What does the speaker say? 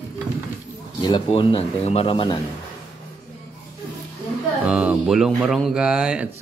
Nilapunan, tingnan maramanan. Bulong marunggay at.